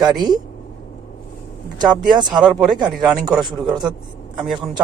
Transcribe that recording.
গাড়ি চাপ দেওয়া ছাড়ার পরে গাড়ি রানিং করা শুরু করে। অর্থাৎ আমি এখন।